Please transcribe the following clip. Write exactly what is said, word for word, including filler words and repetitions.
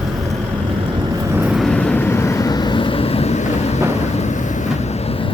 (no speech)